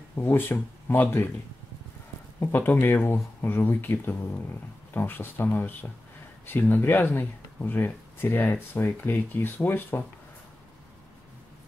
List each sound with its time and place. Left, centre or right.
0.1 s speech: left
2.4 s speech: left